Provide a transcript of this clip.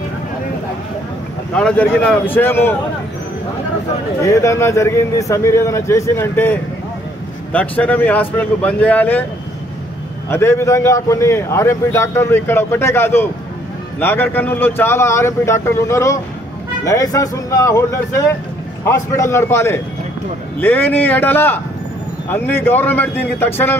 కాడ జరిగిన విషయము ఏదన్నా జరిగింది, సమీర్ ఏదన్నా చేసిందంటే తక్షణం ఈ హాస్పిటల్కు బంద్ చేయాలి. అదేవిధంగా కొన్ని ఆర్ఎంపీ డాక్టర్లు ఇక్కడ ఒకటే కాదు, నాగర్ కర్నూలులో చాలా ఆర్ఎంపీ డాక్టర్లు ఉన్నారు. లైసెన్స్ ఉన్న హోల్డర్సే హాస్పిటల్ నడపాలి. లేని ఎడల అన్ని గవర్నమెంట్ దీనికి తక్షణం.